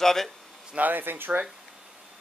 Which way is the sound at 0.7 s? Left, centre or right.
Right.